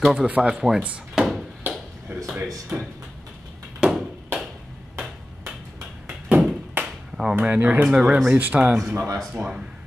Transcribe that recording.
Going for the 5 points. Hit his face. Oh man, you're hitting the rim each time. This is my last one.